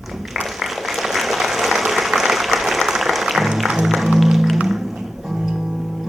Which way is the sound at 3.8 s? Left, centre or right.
Centre.